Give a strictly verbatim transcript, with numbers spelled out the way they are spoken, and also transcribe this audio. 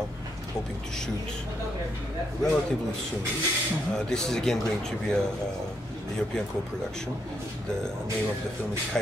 Hoping to shoot relatively soon. Mm-hmm. Uh, this is again going to be a, a, a European co-production. The name of the film is.